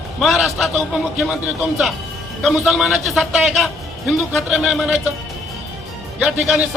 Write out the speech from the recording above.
महाराष्ट्राचा उपमुख्यमंत्री तुमचा का मुसलमानाची सत्ता आहे का? हिंदू खतरे में म्हणायचं या ठिकाणी.